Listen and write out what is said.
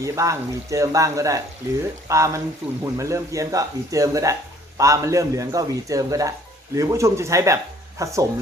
บ้างหวีเจิมบ้างก็ได้ หรือปลามันหุ่นมันเริ่มเพี้ยนก็หวีเจิมก็ได้ ปลามันเริ่มเหลืองก็หวีเจิมก็ได้ หรือผู้ชมจะใช้แบบผสม